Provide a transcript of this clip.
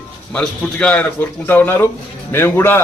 మనస్ఫూర్తిగా ఆయన కోరుకుంటా ఉన్నారు. మేము కూడా.